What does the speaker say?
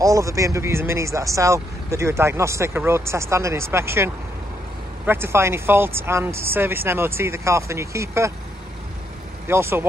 All of the BMWs and Minis that I sell, they do a diagnostic, a road test and an inspection, rectify any fault and service and MOT the car for the new keeper. They also